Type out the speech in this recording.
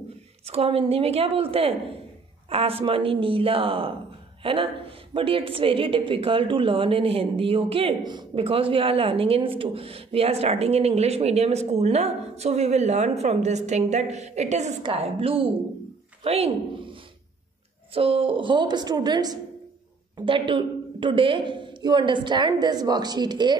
इसको हम हिंदी में क्या बोलते हैं? आसमानी नीला, है ना? But it's very difficult to learn in Hindi, okay? Because we are learning in, we are starting in English medium school na, so we will learn from this thing that it is sky blue. Fine. So hope students that today you understand this worksheet A.